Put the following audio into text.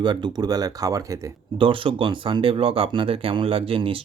দুপুরবেলার খাবার খেতে। দর্শকগণ, সানডে ব্লগ আপনাদের কেমন লাগছে?